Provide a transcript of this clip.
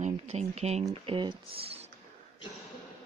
I'm thinking it's.